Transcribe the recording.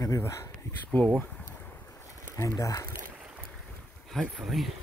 A bit of a explore, and hopefully.